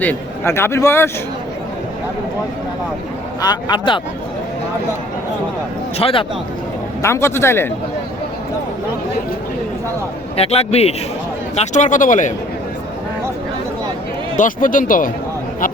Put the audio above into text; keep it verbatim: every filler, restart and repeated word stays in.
দিন। আর গাভীর বয়স আ- আট দাঁত, ছয় দাঁত। দাম কত চাইলেন? এক লাখ বিশ। কাস্টমার কত বলে? দশ পর্যন্ত।